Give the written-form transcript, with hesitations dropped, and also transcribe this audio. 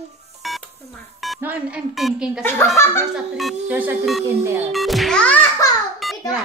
No, I'm thinking kasi there's a trick in there. No! Yeah.